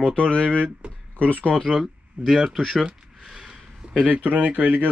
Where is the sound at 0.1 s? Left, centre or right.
Left.